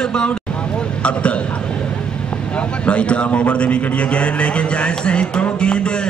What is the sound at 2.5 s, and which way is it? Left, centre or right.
A man's voice, left.